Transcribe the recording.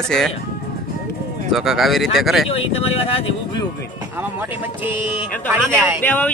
છે. તો કાંઈક આવી રીતે કરે. આમાં મોટી મચ્છી પડી જાય.